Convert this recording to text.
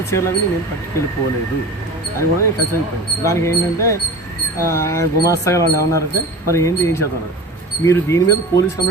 చీరలు అవి నేను పట్టుకెళ్ళిపోలేదు అని కూడా నేను ఖచ్చితంగా చెప్పాను. దానికి ఏంటంటే గుమాస్తా గారు వాళ్ళు ఏమన్నారంటే, మరి ఏంటి ఏం చేస్తున్నారు మీరు దీని మీద పోలీస్ కంప్లైంట్.